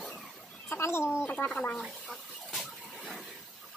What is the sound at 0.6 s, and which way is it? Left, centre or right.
Chicken, left.